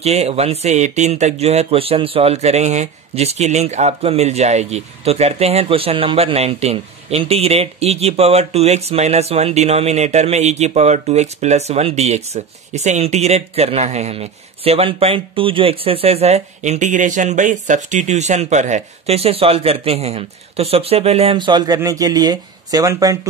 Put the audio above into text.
के 1 से 18 तक जो है क्वेश्चन सॉल्व करें हैं, जिसकी लिंक आपको मिल जाएगी। तो करते हैं question number 19। Integrate e की power 2x minus 1 denominator में e की power 2x plus 1 dx, इसे इंटीग्रेट करना है हमें। 7.2 जो एक्सरसाइज है integration by substitution पर है, तो इसे सॉल्व करते हैं हम। तो सबसे पहले हम सॉल्व करने के लिए 7.2।